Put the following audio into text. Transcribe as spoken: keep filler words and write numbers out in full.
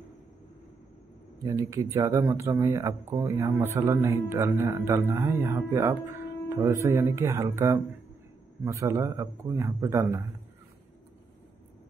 यानी कि ज़्यादा मात्रा में आपको यहाँ मसाला नहीं डालना डालना है। यहाँ पे आप थोड़ा सा यानी कि हल्का मसाला आपको यहाँ पे डालना है।